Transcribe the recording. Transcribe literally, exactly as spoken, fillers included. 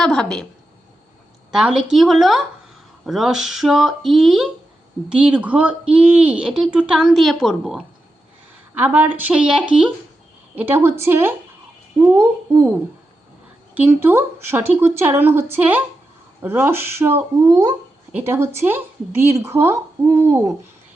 ভাবে। তাহলে কি হলো? হ্রস্ব ই, দীর্ঘ ই, এটা একটু টান দিয়ে পড়ব। আবার সেই একই, এটা হচ্ছে উ উ, কিন্তু সঠিক উচ্চারণ হচ্ছে হ্রস্ব উ, এটা হচ্ছে দীর্ঘ উ।